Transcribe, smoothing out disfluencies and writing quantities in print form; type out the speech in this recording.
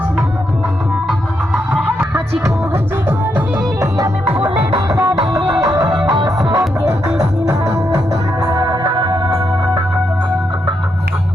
আছি কহচি কলি আমি ফুলের ডালে। সঙ্গে।